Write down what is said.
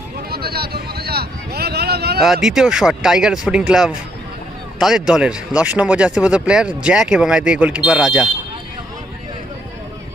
দ্বিতীয় shot tiger sporting club তাদের দলের 10 নম্বর জার্সি প্লেয়ার জ্যাক এবং এদিকে গোলকিপার রাজা।